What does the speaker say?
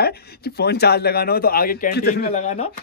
है कि phone charge लगाना हो तो आगे कैंटीन में लगाना।